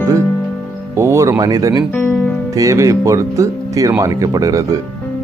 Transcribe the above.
ஒவ்வொரு மனிதனின் தேவையை பொறுத்து தீர்மானிக்கப்படுகிறது.